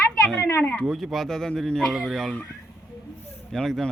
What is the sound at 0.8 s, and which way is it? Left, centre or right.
Speech, centre.